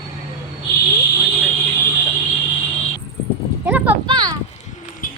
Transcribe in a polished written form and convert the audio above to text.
ಎಲ್ಲ ಪಪ್ಪ.